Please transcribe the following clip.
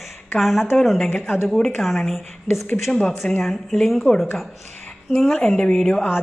കാണാത്തവരുണ്ടെങ്കിൽ അതുകൂടി കാണണേ. ഡിസ്ക്രിപ്ഷൻ ബോക്സിൽ ഞാൻ ലിങ്ക് കൊടുക്കാം. നിങ്ങൾ എന്റെ വീഡിയോ.